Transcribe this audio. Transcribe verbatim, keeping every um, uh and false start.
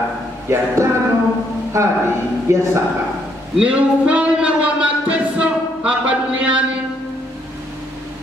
Ya tano hadi ya saba. Ni ufalme wa mateso hapa duniani.